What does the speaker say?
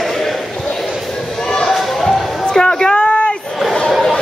Let's go, guys!